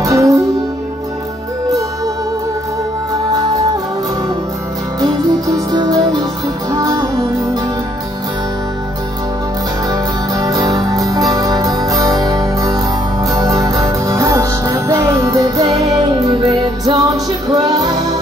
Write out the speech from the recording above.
Ooh, is it just a waste of time? Hush now, baby, baby, don't you cry.